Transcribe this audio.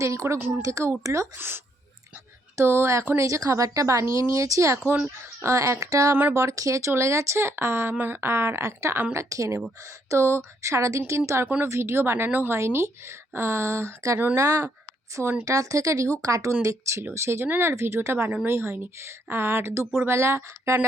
দেরি করে ঘুম থেকে উঠলো। তো এখন এই যে খাবারটা বানিয়ে নিয়েছি, এখন একটা আমার বর খেয়ে চলে গেছে, আর একটা আমরা খেয়ে নেব। তো সারাদিন কিন্তু আর কোনো ভিডিও বানানো হয়নি, কেননা ফোনটা থেকে রিহু কার্টুন দেখছিল, সেই জন্য না আর ভিডিওটা বানানোই হয়নি। আর দুপুরবেলা রান্না।